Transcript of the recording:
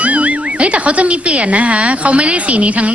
เฮ้ยแต่เขาจะมีเปลี่ยนนะคะ เขาไม่ได้สีนี้ทั้ง